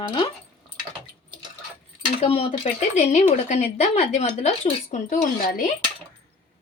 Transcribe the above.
ఇంకా మూత పెట్టి దీన్ని ఉడకనిద్దాం. మధ్య మధ్యలో చూసుకుంటూ ఉండాలి.